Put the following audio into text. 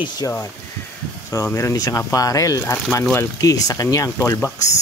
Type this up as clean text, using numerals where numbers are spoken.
So meron din siyang apparel at manual key sa kanyang toolbox.